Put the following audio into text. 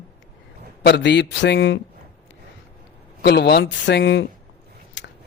Pradeep Singh, Kulwant Singh.